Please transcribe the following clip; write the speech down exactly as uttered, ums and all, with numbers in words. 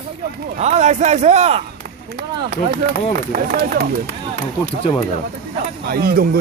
아, nice, nice. 성함 어떻게 돼? 골 득점하잖아. 아, 이동건.